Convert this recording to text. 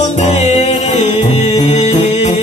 Condené.